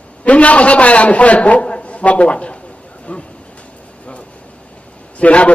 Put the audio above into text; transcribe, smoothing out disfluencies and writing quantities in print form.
Bi mu naa ko sa baay laa, mu xolet ko bopp ba wadd. Seydina.